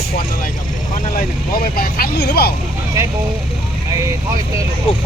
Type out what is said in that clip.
ควันอะไรครับ ควันอะไรเนี่ย พอไปคลัตช์ลื่นหรือเปล่า ใช้โบไอ้ท่ออินเตอร์หรือ